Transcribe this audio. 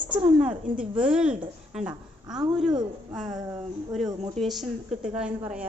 Runner in the world. വേണ്ട, ആ ഒരു മോട്ടിവേഷൻ കിട്ടുക എന്ന് പറയാ.